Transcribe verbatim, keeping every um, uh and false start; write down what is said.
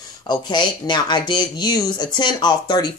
Okay, now I did use a ten off thirty.